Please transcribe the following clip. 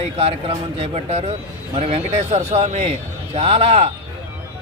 ఈ కార్యక్రమం చేపట్టారు. మరి వెంకటేశ్వర స్వామి చాలా.